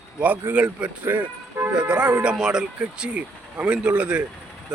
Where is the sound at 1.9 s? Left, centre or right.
Centre.